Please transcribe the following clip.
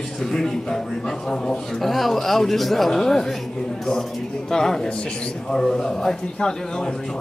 To really bugger him up. And how does that work? Don't know, it's just you can't do it in order.